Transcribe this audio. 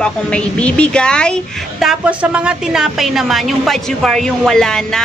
Akong maibibigay. Tapos sa mga tinapay naman, yung Fudgee Bar yung wala na.